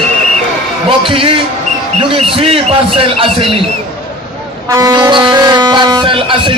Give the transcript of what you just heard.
Mbokk yi, ñu ngi fii Parcelles Assainies. Bu ñu waxee Parcelles Assainies.